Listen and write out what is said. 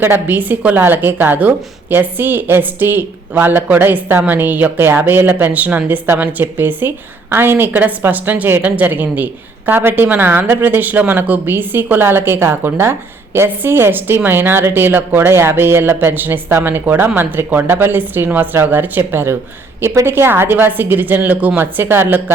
ఇక్కడ బీసీ కులాలకే కాదు, SC ST వాళ్ళకు కూడా ఇస్తామని, ఈ యొక్క 50 ఏళ్ల పెన్షన్ అందిస్తామని చెప్పేసి ఆయన ఇక్కడ స్పష్టం చేయడం జరిగింది. కాబట్టి మన ఆంధ్రప్రదేశ్లో మనకు బీసీ కులాలకే కాకుండా ఎస్సీ ఎస్టీ మైనారిటీలకు కూడా 50 ఏళ్ల పెన్షన్ ఇస్తామని కూడా మంత్రి కొండపల్లి శ్రీనివాసరావు గారు చెప్పారు. ఇప్పటికే ఆదివాసీ గిరిజనులకు, మత్స్యకారులకు.